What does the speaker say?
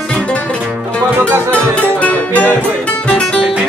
Cuando casa.